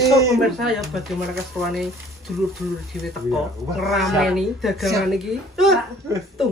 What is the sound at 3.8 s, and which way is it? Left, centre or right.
Speech, centre.